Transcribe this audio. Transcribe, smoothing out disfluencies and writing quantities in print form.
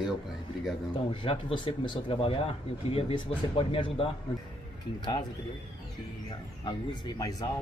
Eu, pai, brigadão. Então, já que você começou a trabalhar, eu queria ver se você pode me ajudar aqui em casa, entendeu? Que a luz veio mais alta.